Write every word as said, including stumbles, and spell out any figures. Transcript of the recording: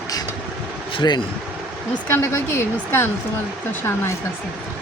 Friend. Muskan কই কি, মুস্কান তোমার তো শান আইতাছে।